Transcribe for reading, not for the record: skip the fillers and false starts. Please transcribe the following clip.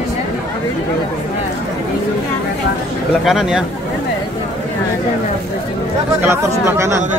Sebelah kanan ya. Eskalator sebelah kanan.